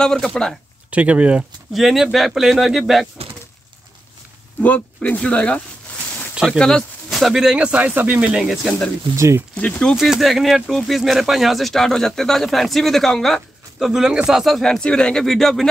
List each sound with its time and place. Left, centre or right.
0.0 s speech: centre
0.8 s speech: centre
1.7 s speech: centre
4.6 s speech: centre
6.6 s snake: centre
7.2 s speech: centre
8.6 s speech: centre
9.1 s speech: right
9.6 s speech: centre
9.9 s speech: centre